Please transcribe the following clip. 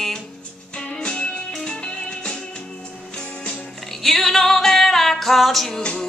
You know that I called you.